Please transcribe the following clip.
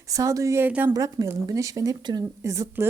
Sağduyuyu elden bırakmayalım. Güneş ve Neptün'ün zıtlığı.